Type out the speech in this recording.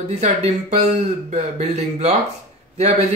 These are Dimpl building blocks. They are basically